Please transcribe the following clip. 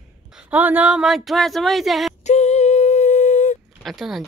Oh no, my dress, where is it? I thought.